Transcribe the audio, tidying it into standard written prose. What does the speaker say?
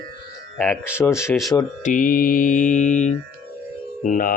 166।